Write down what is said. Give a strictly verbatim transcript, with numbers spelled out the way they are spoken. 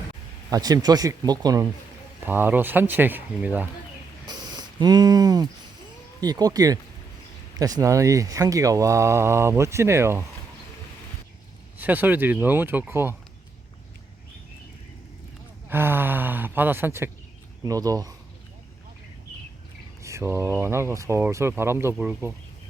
아침 조식 먹고는 바로 산책입니다. 음, 이 꽃길에서 나는 이 향기가 와, 멋지네요. 새소리들이 너무 좋고, 아, 바다 산책로도 시원하고 솔솔 바람도 불고.